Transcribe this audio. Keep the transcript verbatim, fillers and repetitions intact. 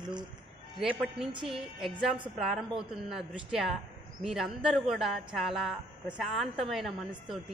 రేపటి నుంచి ఎగ్జామ్స్ ప్రారంభమవుతున్న దృష్ట్యా మీరందరూ కూడా చాలా ప్రశాంతమైన మనసుతోటి.